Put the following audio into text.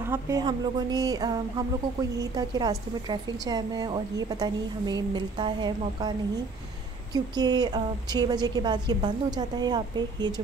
यहाँ पे हम लोगों को यही था कि रास्ते में ट्रैफिक जैम है और ये पता नहीं हमें मिलता है मौका नहीं, क्योंकि 6 बजे के बाद ये बंद हो जाता है यहाँ पे। ये जो।